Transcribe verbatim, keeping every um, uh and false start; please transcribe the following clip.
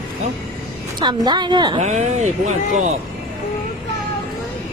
เอ้า ทำได้ด้วยเหรอ ได้ปูอัดกรอบ